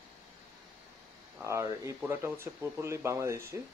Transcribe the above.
আর এই প্রোডাক্টটা হচ্ছে প্রপারলি বাংলাদেশি।